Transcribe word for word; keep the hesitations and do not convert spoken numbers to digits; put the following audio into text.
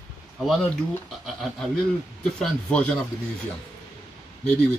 I wanna do a, a, a little different version of the museum. Maybe with